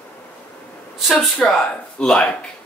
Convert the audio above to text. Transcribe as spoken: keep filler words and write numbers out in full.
Subscribe. Like.